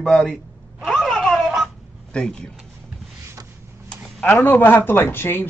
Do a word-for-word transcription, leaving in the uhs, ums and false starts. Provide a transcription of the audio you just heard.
Everybody. Thank you. I don't know if I have to like change.